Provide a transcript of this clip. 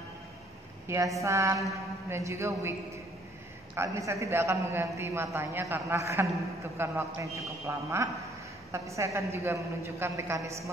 Hiasan dan juga wig. Kali ini saya tidak akan mengganti matanya karena akan membutuhkan waktu yang cukup lama. Tapi saya akan juga menunjukkan mekanisme.